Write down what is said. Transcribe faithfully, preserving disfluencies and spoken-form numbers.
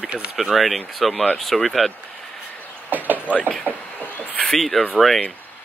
Because it's been raining so much. So we've had like feet of rain.